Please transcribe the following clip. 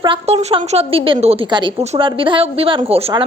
প্রাক্তন সাংসদ দিব্যেন্দু অধিকারী, পুরশুড়ার বিধায়ক বিমান ঘোষ।